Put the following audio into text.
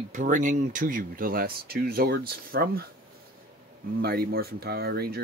Bringing to you the last two Zords from Mighty Morphin Power Ranger.